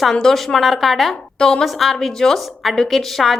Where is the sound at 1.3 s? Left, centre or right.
Centre.